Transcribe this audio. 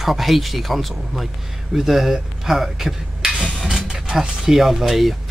Proper HD console, like with the power capacity of a